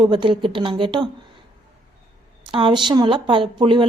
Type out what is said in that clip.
രൂപത്തിൽ കിട്ടണം കേട്ടോ. ആവശ്യമുള്ള പുളിവെള്ളം.